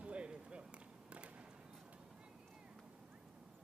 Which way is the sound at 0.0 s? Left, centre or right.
Right.